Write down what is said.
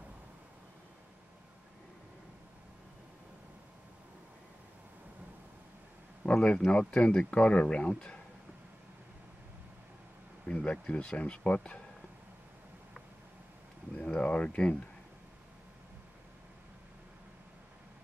Well, they've now turned the car around, went back to the same spot, and there they are again.